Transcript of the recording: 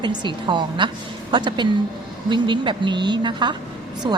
เป็นสีทองนะ ก็จะเป็นวิ้งวิ้งแบบนี้นะคะ สวย